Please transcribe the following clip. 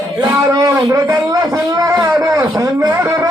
Arrow వందరకల్ల చిల్లరాడు Chinnodu.